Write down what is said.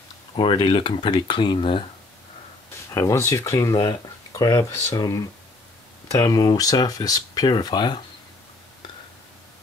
Already looking pretty clean there. Right, once you've cleaned that, grab some thermal surface purifier.